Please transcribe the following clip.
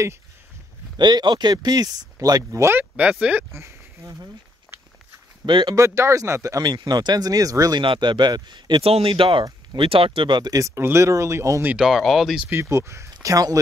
Hey, okay, peace. Like, what? That's it? Mm-hmm. But Dar's not that. I mean, no, Tanzania is really not that bad. It's only Dar. We talked about it's literally only Dar. All these people, countless.